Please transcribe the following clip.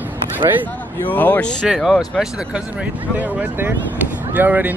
Right? Yo. Oh shit. Oh, especially the cousin right there, right there. You already know.